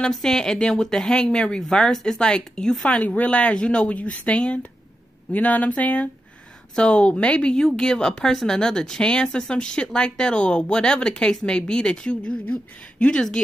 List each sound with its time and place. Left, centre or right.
0.0 s speech: centre